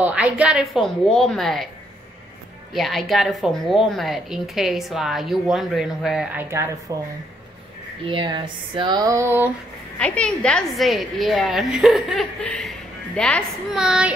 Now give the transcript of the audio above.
I got it from Walmart. Yeah, I got it from Walmart, in case you're wondering where I got it from. Yeah, so I think that's it. Yeah. That's my